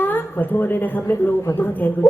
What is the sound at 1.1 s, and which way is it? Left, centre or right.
Speech, left.